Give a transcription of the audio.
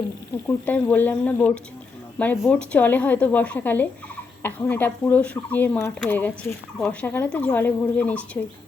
পুকুরটা আমি বললাম না বোট, মানে বোট চলে হয়তো বর্ষাকালে, এখন এটা পুরো শুকিয়ে মাঠ হয়ে গেছে। বর্ষাকালে তো জলে ভরবে নিশ্চয়ই।